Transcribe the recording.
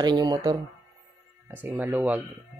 Rin yung motor kasi maluwag.